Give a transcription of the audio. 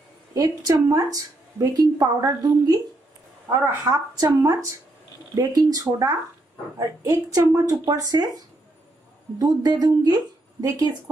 1 चम्मच baking powder दूंगी और हाफ चम्मच बेकिंग सोडा और 1 चम्मच ऊपर से दूध दे दूंगी। देखिए इसको।